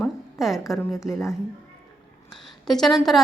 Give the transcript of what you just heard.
तयार करून घेतलेला आहे. त्याच्यानंतर.